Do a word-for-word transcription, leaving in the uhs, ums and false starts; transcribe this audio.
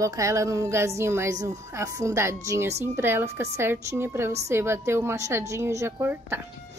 Colocar ela num lugarzinho mais afundadinho assim, pra ela ficar certinha pra você bater o machadinho e já cortar.